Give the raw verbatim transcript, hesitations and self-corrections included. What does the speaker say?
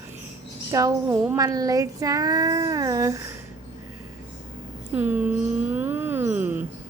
เกาหูมันเลยจ้า อืม